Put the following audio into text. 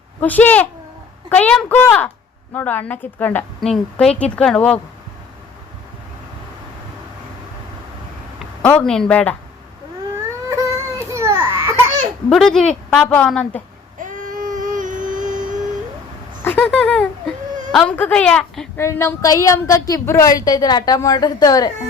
ಖುಷಿ, ಕೈ ಅಮ್ಕು ನೋಡು, ಅಣ್ಣ ಕಿತ್ಕೊಂಡ. ನಿಂಗೆ ಕೈ ಕಿತ್ಕೊಂಡು ಹೋಗು, ಹೋಗ್ ನೀನು, ಬೇಡ ಬಿಡುದೀವಿ ಪಾಪ ಅವನಂತೆ. ಅಮ್ಕ ಕೈಯ, ನಮ್ಮ ಕೈ ಅಮ್ಕಕ್ಕೆ ಇಬ್ರು ಅಳ್ತಾ ಇದ್ದಾರೆ, ಆಟ ಮಾಡಿರ್ತವ್ರೆ.